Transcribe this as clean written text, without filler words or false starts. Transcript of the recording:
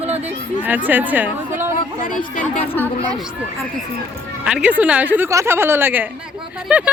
আচ্ছা আচ্ছা, আর কিছু না, শুধু কথা ভালো লাগে।